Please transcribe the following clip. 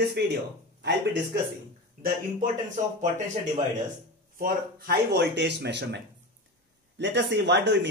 This video, I'll be discussing the importance of potential dividers for high voltage measurement. Let us see what do we mean.